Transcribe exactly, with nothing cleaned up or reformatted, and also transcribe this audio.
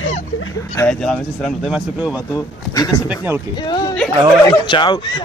Ne, děláme si srandu, tady máš cukrovou vatu. Mějte se pěkně, holky. Ahoj. Čau.